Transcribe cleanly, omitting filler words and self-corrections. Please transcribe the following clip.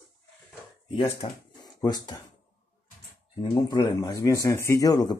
Y ya está, puesta. Sin ningún problema. Es bien sencillo, lo que